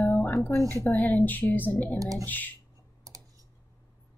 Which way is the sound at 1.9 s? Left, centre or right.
Right.